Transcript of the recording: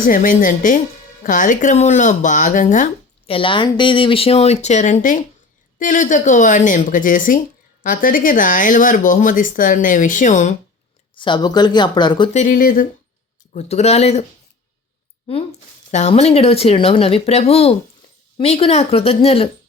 ఏమైందంటే కార్యక్రమంలో భాగంగా ఎలాంటిది విషయం ఇచ్చారంటే, తెలివి తక్కువ వాడిని ఎంపిక చేసి అతడికి రాయలవారు బహుమతి ఇస్తారనే విషయం సభికులకి అప్పటి వరకు తెలియలేదు, గుర్తుకు రాలేదు. రామలింగడు చిరునవ్వు నవ్వి, ప్రభు మీకు నా కృతజ్ఞతలు.